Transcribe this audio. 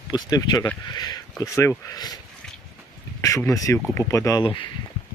Пустив вчора, косив, щоб на сівку попадало.